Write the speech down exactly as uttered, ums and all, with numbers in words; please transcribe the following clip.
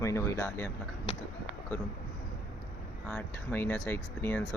महिने व्हायला आले आम्हाला काम इथं करून. आठ महिन्याचा एक्सपिरियन्स.